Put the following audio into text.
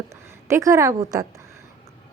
ते खराब होतात.